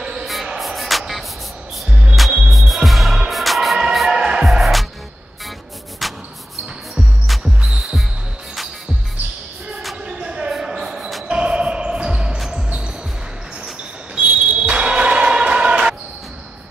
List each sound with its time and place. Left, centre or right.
0.0 s music: centre
0.6 s music: centre
1.9 s music: centre
2.4 s music: centre
4.2 s music: centre
4.5 s music: centre
7.0 s music: centre
10.0 s a sound: right
10.5 s basketball bounce: centre
11.2 s music: right
14.1 s basketball bounce: right